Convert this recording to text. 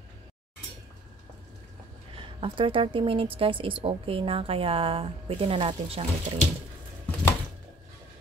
After 30 minutes guys is okay na, kaya pwede na natin siyang i-drain.